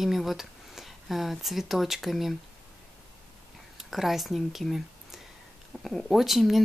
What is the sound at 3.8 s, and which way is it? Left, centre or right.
A woman's voice, centre.